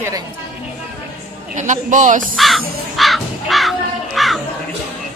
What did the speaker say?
Cireng. Enak, bos.